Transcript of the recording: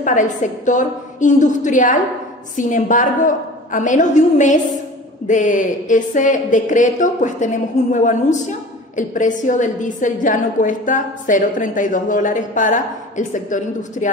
Para el sector industrial. Sin embargo, a menos de un mes de ese decreto, pues tenemos un nuevo anuncio. El precio del diésel ya no cuesta 0,32 dólares para el sector industrial.